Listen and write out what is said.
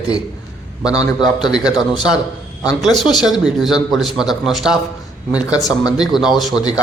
હતી. બનાવની પ્રાપ્ત વિગત અનુસાર અંકલેશ્વર શહેર B division police મથકનો staff મિલકત સંબંધી ગુનાઓ શોધી.